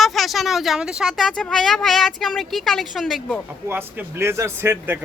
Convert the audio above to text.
Fashion হাউসে আমাদের সাথে আছে ভাইয়া। ভাইয়া, আজকে আমরা কি কালেকশন দেখব? আপু, আজকে ব্লেজার সেট।